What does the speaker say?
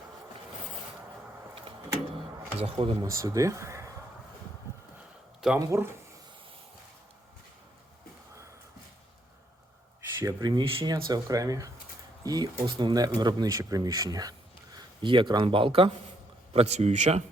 Заходимо сюди. Тамбур. Ще приміщення, це окремі. І основне виробниче приміщення. Є кран-балка, працююча.